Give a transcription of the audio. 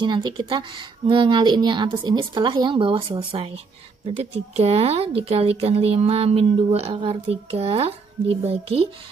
Nanti kita ngaliin yang atas ini setelah yang bawah selesai. Berarti 3 dikalikan 5 min 2 akar 3 dibagi.